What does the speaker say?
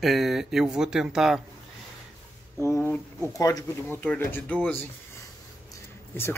Eu vou tentar o código do motor da de 12. Esse é